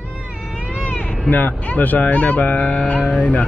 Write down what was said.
Nou, we zijn er bijna.